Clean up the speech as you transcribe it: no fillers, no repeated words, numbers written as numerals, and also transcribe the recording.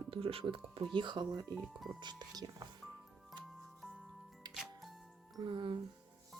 Дуже швидко поїхала і, коротше, таке.